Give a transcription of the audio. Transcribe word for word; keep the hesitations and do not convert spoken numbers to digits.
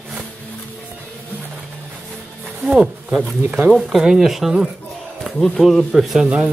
Ну, как не коробка, конечно, но, но тоже профессионально.